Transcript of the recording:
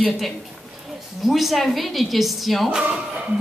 Bibliothèque. Vous avez des questions?